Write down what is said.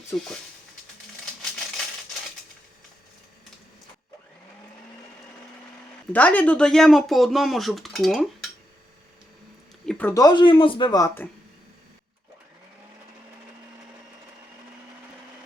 Цукор. Далі додаємо по одному жовтку і продовжуємо збивати.